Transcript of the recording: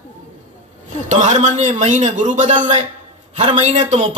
तुम हर महीने गुरु बदल रहे, हर महीने तुम।